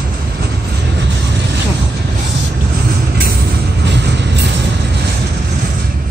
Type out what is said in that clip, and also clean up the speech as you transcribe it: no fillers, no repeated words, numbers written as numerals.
You're not lost.